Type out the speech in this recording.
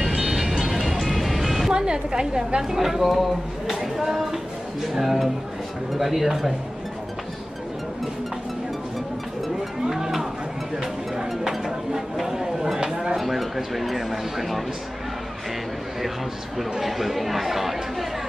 Mana cakap Ahira? Assalamualaikum. Kali dah sampai. Oh my god, guys, we're here at my uncle house and the house is full of people. Oh my god.